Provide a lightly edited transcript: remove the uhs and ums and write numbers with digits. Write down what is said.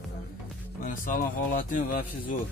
Mana salon holati ham вообще zo'r.